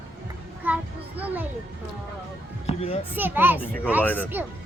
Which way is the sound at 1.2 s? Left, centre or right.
Centre.